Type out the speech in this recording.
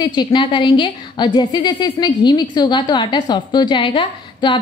चिकना करेंगे और जैसे जैसे इसमें घी मिक्स होगा तो आटा सॉफ्ट हो जाएगा। तो आप